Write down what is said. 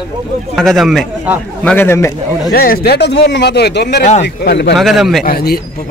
ಮಗದೊಮ್ಮೆ ಮಗದೊಮ್ಮೆ status board ಮಾತು ತೊಂದರೆ. ಮಗದೊಮ್ಮೆ.